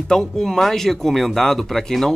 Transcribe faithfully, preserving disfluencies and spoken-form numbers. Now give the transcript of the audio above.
Então, o mais recomendado para quem não